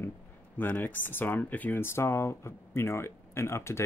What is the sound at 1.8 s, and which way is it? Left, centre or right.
Speech, left.